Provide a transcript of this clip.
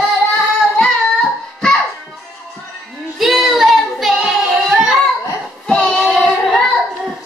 Do it, Pharaoh, Pharaoh.